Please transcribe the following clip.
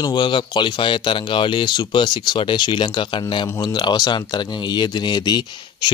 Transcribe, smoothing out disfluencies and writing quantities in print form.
World කප් ක්වොලිෆයර් තරඟාවලියේ super 6 වටේ ශ්‍රී ලංකා කණ්ඩායම මුහුණ දුන් අවසාන තරඟයෙන් ඊයේ දිනේදී.